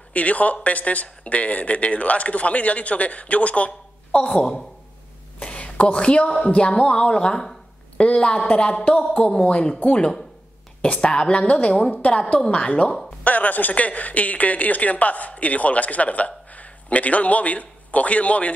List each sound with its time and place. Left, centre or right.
0.1 s a woman's voice: left
4.4 s speech: centre
5.4 s a woman's voice: left